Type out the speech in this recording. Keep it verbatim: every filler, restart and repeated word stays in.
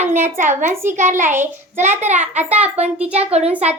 सांगण्याचं आव्हान स्वीकारलं आहे. चला तर आता आपण तिच्याकडून सात.